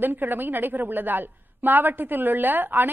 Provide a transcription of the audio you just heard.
புதன்கிழமை நடைபெறவுள்ளதால் மாவட்டத்தில் உள்ள